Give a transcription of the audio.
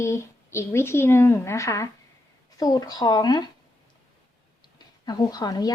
อีกวิธีหนึ่งนะคะ สูตรของ ครูขออนุญาต